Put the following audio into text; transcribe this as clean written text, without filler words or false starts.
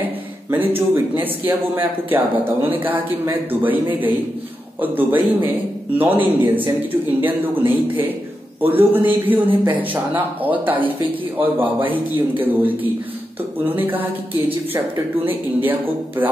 मैंने जो विटनेस किया वो मैं आपको क्या बताऊं। उन्होंने कहा कि मैं दुबई में गई और दुबई में नॉन इंडियंस यानी कि जो इंडियन लोग नहीं थे उन लोगों ने भी उन्हें पहचाना और तारीफें की और वाहवाही की उनके रोल की। तो उन्होंने कहा कि KGF chapter 2 ने इंडिया को